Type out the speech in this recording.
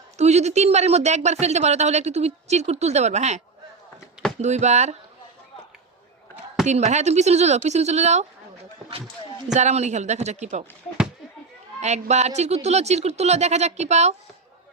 তুমি যদি তিনবারের মধ্যে একবার ফেলতে পারো তাহলে একটু তুমি চিরকুট তুলতে পারবা। হ্যাঁ, দুইবার, তিনবার। হ্যাঁ, তুমি পিছনে চলে যাও, পিছনে চলে যাও। যারা মনে খেলো, দেখা যাক কি পাও। একবার চিরকুট তুলো, চিরকুট তুলো, দেখা যাক কি পাও।